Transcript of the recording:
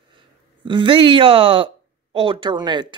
The alternate.